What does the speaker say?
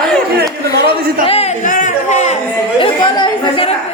কিন্তু লড়া দিছি। হ্যাঁ, বলা হয়েছে।